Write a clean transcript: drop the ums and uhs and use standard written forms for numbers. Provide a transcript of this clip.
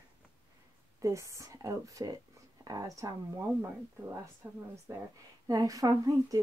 This outfit at Walmart the last time I was there, and I finally did.